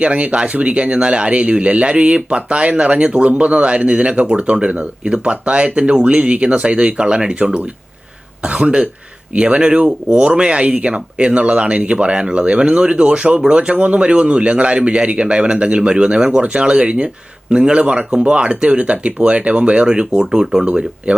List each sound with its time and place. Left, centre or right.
0.0 s speech: right
4.7 s speech: right
5.1 s speech: right
20.7 s speech: right